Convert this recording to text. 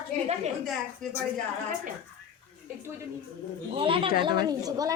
ওই দেখ পেপারে যা। গলাটা ভালো বানিয়েছে গলা।